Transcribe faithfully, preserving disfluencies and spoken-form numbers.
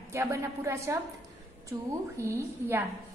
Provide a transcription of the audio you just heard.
क्या बना पूरा शब्द? चूहिया।